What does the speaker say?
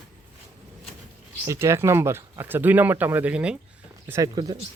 এটা এক নাম্বার। আচ্ছা, দুই নাম্বারটা আমরা দেখে নেই, সাইড করে দেন।